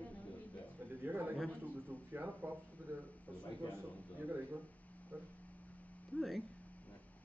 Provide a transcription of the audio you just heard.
Men det virker heller ikke, hvis du fjerner props for det der fra super, så virker det ikke, vel? Det ved jeg ikke.